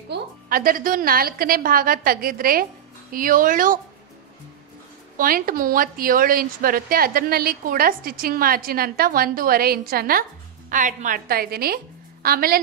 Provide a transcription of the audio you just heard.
ಅದರದ್ದು ನಾಲ್ಕನೇ ಭಾಗ ತೆಗೆದ್ರೆ 7.37 ಇಂಚ್ ಬರುತ್ತೆ. ಅದರಲ್ಲಿ ಕೂಡ ಸ್ಟಿಚಿಂಗ್ ಮಾರ್ಜಿನ್ ಅಂತ 1.5 ಇಂಚನ್ನು ಆ್ಯಡ್ ಮಾಡ್ತಾ ಇದ್ದೀನಿ. ಆಮೇಲೆ.